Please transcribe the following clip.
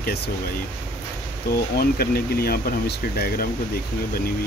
कैसे होगा ये। तो ऑन करने के लिए यहाँ पर हम इसके डायग्राम को देखेंगे बनी हुई।